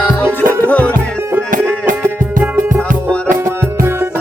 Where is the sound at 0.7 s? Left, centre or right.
Centre.